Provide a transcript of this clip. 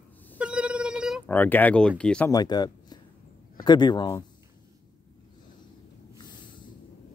Or a gaggle of geese, something like that. I could be wrong.